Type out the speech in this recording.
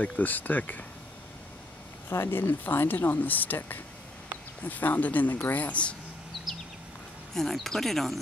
Like the stick. But I didn't find it on the stick. I found it in the grass. And I put it on the